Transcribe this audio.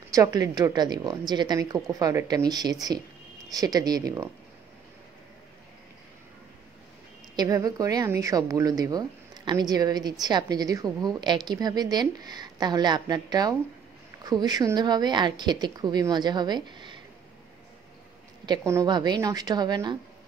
Chocolate ডোটা দিব, যেটাতে আমি কোকো পাউডারটা মিশিয়েছি সেটা দিয়ে দিব। এভাবে করে আমি সবগুলো দিব। আমি যেভাবে দিচ্ছি আপনি যদি হুবহু একইভাবে দেন তাহলে আপনারটাও খুবই সুন্দর হবে আর খেতে খুবই মজা হবে। এটা কোনোভাবেই নষ্ট হবে না।